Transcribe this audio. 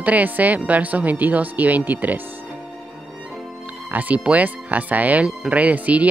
13, versos 22 y 23. Así pues, Hazael, rey de Siria,